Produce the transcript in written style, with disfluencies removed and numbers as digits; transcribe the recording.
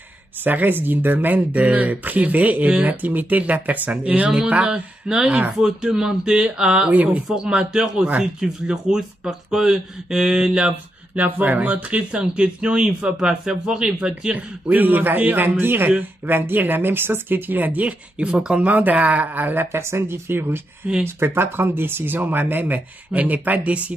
Ça reste du domaine de privé et de l'intimité de la personne. Et à mon avis, non, il faut demander au formateur aussi du fil rouge parce que la formatrice en question, il va pas savoir, il va dire. Oui, il va me dire la même chose que tu viens de dire. Il faut qu'on demande à la personne du fil rouge. Je peux pas prendre décision moi-même. Elle n'est pas décidée.